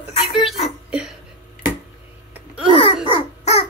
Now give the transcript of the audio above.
Happy birthday.